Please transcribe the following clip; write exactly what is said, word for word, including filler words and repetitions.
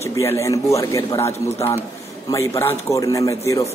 B L in Bohar Gate branch Multan. My branch code name is zero.